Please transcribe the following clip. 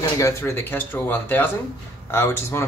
We're going to go through the Kestrel 1000, which is one of